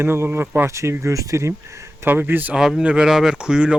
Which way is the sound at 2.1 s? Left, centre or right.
Right.